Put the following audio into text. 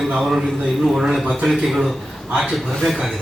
ಅವರಿಂದ ಇನ್ನೂ ಒಳ್ಳೊಳ್ಳೆ ಬತ್ತಳಿಕೆಗಳು ಆಚೆ ಬರಬೇಕಾಗಿದೆ.